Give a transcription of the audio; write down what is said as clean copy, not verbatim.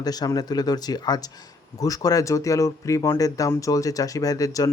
সামনে তুলে ধরছি। আজ গুসকরায় জ্যোতি আলুর ফ্রি বন্ডের দাম চলছে চাষি ভাইদের জন্য।